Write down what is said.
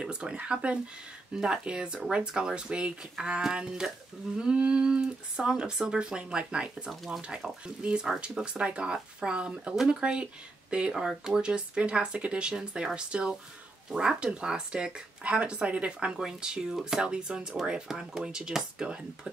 It was going to happen. And that is Red Scholar's Wake and Song of Silver Flame Like Night. It's a long title. These are two books that I got from Illumicrate. They are gorgeous, fantastic editions. They are still wrapped in plastic. I haven't decided if I'm going to sell these ones or if I'm going to just go ahead and put